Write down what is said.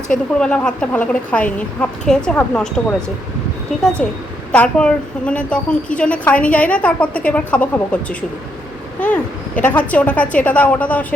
আজকে দুপুরবেলা ভাতটা ভালো করে খায়নি, হাফ খেয়েছে হাফ নষ্ট করেছে, ঠিক আছে। তারপর মানে তখন কী জন্যে খায়নি যায় না, তারপর থেকে এবার খাবো খাবো করছে শুধু। হ্যাঁ, এটা খাচ্ছে ওটা খাচ্ছে, এটা দাও ওটা দাও।